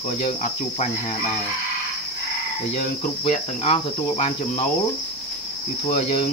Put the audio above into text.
ក៏យើងអត់ជួបបញ្ហាដែរ។ បើយើងគ្រប់វគ្គទាំងអស់ទទួលបានចំណូល គឺធ្វើឲ្យយើង